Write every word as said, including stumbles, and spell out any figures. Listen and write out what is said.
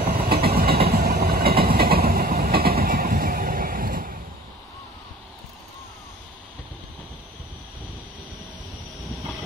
(no speech)